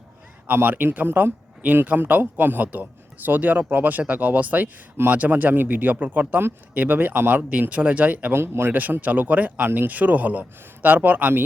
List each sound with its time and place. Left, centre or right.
0.4 s speech: right
8.3 s speech: right
8.7 s speech: right